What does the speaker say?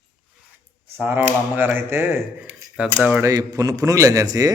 సారా వాళ్ళ అమ్మగారు అయితే పెద్దవాడు ఈ పునుగులు ఏం చేసి.